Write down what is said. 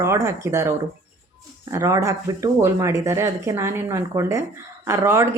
Rod ಹಾಕಿದ್ದಾರೆ ಅವರು. Rod ಹಾಕಿಬಿಟ್ಟು ಹೋಲ್ ಮಾಡಿದ್ದಾರೆ. ಅದಕ್ಕೆ ನಾನೇನು ಅಂದ್ಕೊಂಡೆ, ಆ ರಾಡ್ಗೆ.